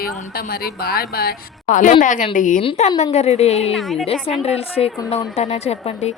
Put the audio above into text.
ఉంటా మరి, bye bye. ఆగండి, ఇంత అందంగా రెడీ అయ్యి videos and reels చేయకుండా ఉంటానా చెప్పండి.